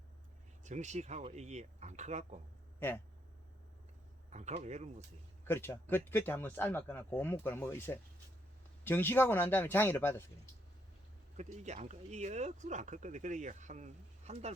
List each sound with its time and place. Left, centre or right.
0.6 s speech: right
4.3 s speech: right
5.5 s speech: centre
11.3 s speech: right